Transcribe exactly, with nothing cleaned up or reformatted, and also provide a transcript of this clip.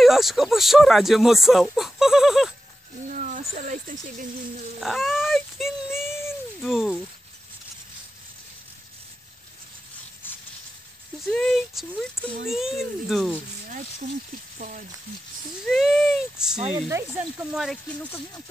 Eu acho que eu vou chorar de emoção. Nossa, elas estão chegando de novo. Ai, que lindo! Gente, muito, muito lindo. lindo. Ai, como que pode? Gente! Olha, dois anos que eu moro aqui, nunca vi uma